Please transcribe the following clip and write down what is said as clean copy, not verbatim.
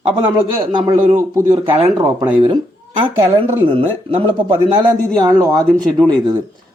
അപ്പോൾ നമ്മൾക്ക് നമ്മളുടെ പുതിയൊരു കലണ്ടർ ഓപ്പൺ ആയി വരും. ആ കലണ്ടറിൽ നിന്ന് നമ്മളിപ്പോൾ 14-ാം തീയതി ആണല്ലോ ആദ്യം ഷെഡ്യൂൾ ചെയ്തത്.